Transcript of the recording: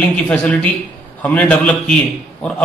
की फैसिलिटी हमने डेवलप की है और।